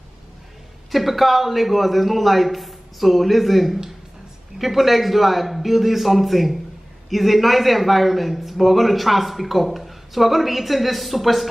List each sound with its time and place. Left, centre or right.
0.9 s a man's voice: centre